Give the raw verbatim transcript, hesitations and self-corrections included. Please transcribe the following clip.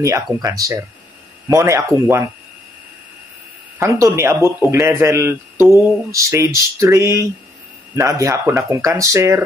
Ni akong cancer. Mao na akong want. Hangtod niabot og level two, stage three, naa gihapon akong cancer.